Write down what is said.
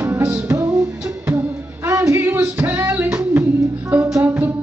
I spoke to God and he was telling me about the